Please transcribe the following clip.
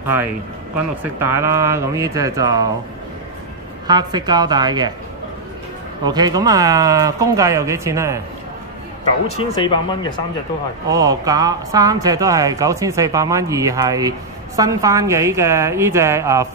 係軍綠色帶啦，咁呢隻就黑色膠帶嘅。OK，咁啊，公價有幾錢呢？ 9400蚊嘅三隻都係。哦，價三隻都係9400蚊，而係新翻嘅呢隻啊。